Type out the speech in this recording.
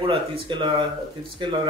కూడా తీసుకెళ్ళ.